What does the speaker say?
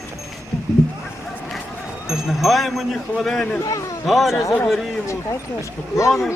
Тож не гаємо ні хвилини, дари заберімо, з поклоном.